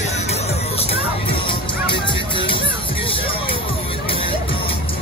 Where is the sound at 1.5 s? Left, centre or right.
Centre.